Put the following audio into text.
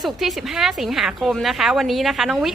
ศุกร์ที่ 15 สิงหาคมนะคะ วันนี้นะคะน้องวิ